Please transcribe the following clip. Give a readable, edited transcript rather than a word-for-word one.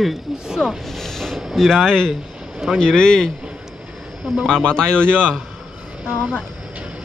Gì đây? Con gì đi? Bàn tay rồi chưa? To vậy.